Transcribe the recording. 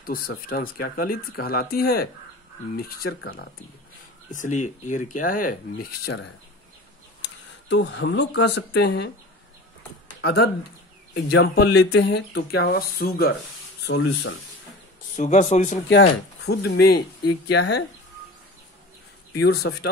तो सब्सटेंस क्या कहलाती है? मिक्सचर कहलाती है। इसलिए एयर क्या है? मिक्सचर है। तो हम लोग कह सकते हैं, अदर एग्जाम्पल लेते हैं तो क्या हुआ? Sugar solution. Sugar solution क्या है? खुद में एक क्या है? Pure substance.